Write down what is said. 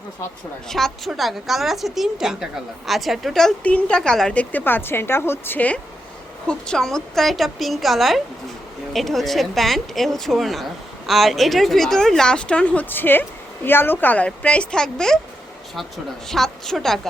700 টাকা। 700 টাকা। কালার আছে তিনটা। তিনটা কালার। আচ্ছা, টোটাল তিনটা কালার দেখতে পাচ্ছেন। এটা হচ্ছে খুব চমৎকার একটা পিঙ্ক কালার, এটা হচ্ছে প্যান্ট, এ হচ্ছে ওড়না। আর এটার ভিতর লাস্ট অন হচ্ছে yellow colour. Price থাকবে 700 টাকা। 700 টাকা।